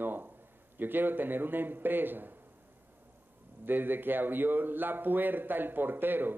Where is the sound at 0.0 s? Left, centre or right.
Right.